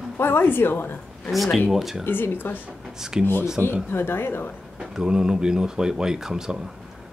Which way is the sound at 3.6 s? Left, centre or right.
Right.